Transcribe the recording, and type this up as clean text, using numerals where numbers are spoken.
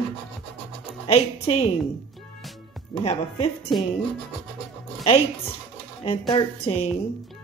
18. We have a 15, 8, and 13.